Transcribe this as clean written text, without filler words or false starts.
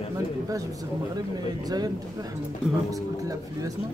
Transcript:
ما نتبعش بزاف المغرب، mais الجزائر نتبعهم parce que كنت نلعب في l'USMA.